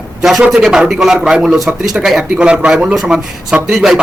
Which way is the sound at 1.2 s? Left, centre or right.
Centre.